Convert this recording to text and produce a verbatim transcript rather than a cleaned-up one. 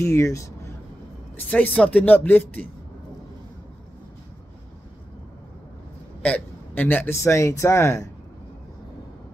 Tears. Say something uplifting. At, and at the same time,